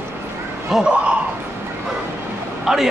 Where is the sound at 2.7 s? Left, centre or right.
Centre.